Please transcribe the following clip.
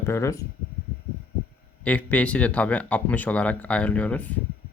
Yapıyoruz. FPS'i de tabi 60 olarak ayarlıyoruz.